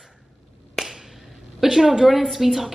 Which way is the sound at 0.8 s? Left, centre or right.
Centre.